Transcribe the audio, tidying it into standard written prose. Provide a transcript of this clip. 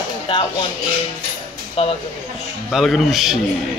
That one is baba ganoush. Baba ganoush.